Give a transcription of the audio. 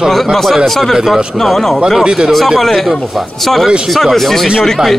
Ma qual è l'alternativa? No, quando dite dovete, che dobbiamo fare? Sa questi signori qui?